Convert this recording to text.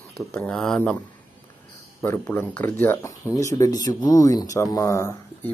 Itu 5:30 baru pulang kerja. Ini sudah disuguhin sama.